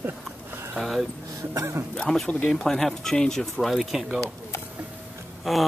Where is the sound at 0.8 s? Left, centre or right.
Centre.